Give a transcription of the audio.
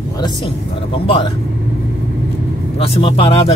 Agora sim, agora vamos embora. Próxima parada.